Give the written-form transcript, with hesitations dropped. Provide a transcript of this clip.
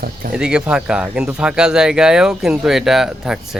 এদিকে ফাঁকা, কিন্তু ফাঁকা জায়গায়ও কিন্তু এটা থাকছে।